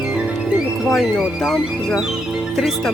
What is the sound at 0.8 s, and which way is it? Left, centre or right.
Speech, centre.